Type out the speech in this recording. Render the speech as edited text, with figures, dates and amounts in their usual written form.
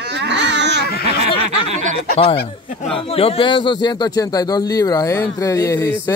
Vaya. Yo peso 182 libras, entre 16.